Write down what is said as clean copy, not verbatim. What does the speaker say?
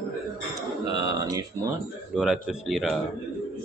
Ni semua 200 lira.